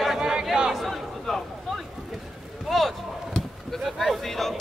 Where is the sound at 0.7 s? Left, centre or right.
Centre.